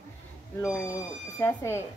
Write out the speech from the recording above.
Se hace.